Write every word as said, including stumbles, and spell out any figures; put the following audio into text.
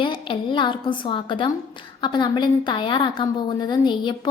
എല്ലാവർക്കും സ്വാഗതം. അപ്പോൾ നമ്മളിന്ന് തയ്യാറാക്കാൻ പോകുന്നത് നെയ്യപ്പം.